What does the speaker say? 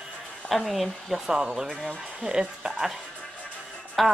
I mean, you saw the living room. It's bad.